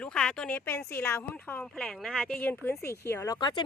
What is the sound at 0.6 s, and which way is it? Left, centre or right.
Speech, left.